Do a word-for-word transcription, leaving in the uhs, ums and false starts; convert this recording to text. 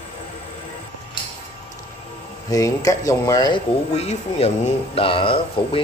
Hiện các dòng máy của Quý Phú Nhuận đã phổ biến.